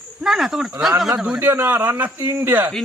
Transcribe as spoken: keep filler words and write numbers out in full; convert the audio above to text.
না না, তোমার রান্না দুইটা না, রান্না তিনটা।